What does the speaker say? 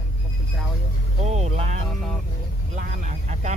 បុកពីក្រោយ អូឡានអាកា